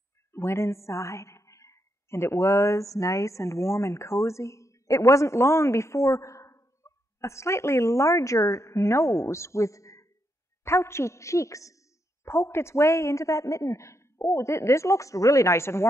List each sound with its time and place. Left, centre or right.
0.3 s a woman's voice: left
12.3 s speech: left